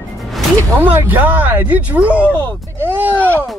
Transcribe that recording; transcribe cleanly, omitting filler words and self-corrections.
Oh my god, you drooled! Ew!